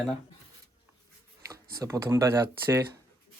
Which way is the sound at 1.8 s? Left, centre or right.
Centre.